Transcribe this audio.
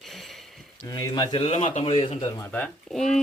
ఇది మా చెల్లెలు మా తమ్ముడు చేసి ఉంటారు అనమాట.